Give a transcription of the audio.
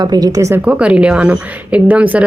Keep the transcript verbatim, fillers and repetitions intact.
આપણી રીતે સરખો કરી લેવાનો. એકદમ સરસ.